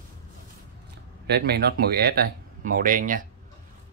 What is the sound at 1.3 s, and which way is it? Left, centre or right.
Speech, right.